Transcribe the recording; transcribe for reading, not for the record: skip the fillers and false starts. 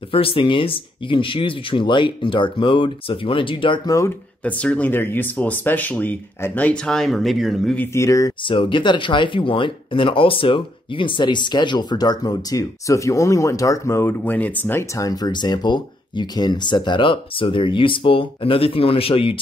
The first thing is you can choose between light and dark mode. So if you want to do dark mode, that's certainly very useful, especially at nighttime or maybe you're in a movie theater. So give that a try if you want. And then also you can set a schedule for dark mode too. So if you only want dark mode when it's nighttime, for example, you can set that up. So they're useful. Another thing I want to show you